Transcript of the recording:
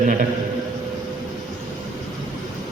നടക്കും.